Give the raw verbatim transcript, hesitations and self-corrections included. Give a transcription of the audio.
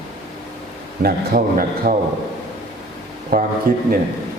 หนักเข้าหนักเข้า ความคิดเนี่ย